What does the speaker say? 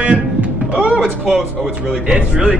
Oh, it's close. Oh, it's really close. It's really